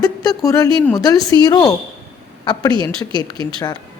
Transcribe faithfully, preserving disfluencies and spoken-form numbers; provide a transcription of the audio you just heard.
அடுத்த குறளின் முதல் சீரோ அப்படி என்று கேட்கின்றார்.